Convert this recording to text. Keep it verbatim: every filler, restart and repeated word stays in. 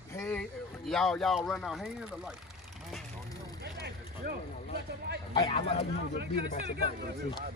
Hey, y'all, y'all run our hands or like? Hey, I like how you get beat about your bike, bro.